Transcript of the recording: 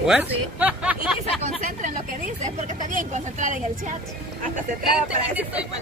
What? Sí. Y ni se concentra en lo que dice, es porque está bien concentrada en el chat. Hasta se traba para decir.